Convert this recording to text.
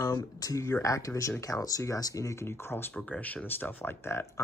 to your Activision account, so you guys can, you can do cross progression and stuff like that.